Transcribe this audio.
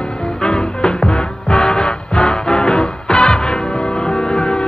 (no speech)